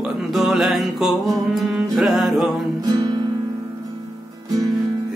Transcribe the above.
Cuando la encontraron.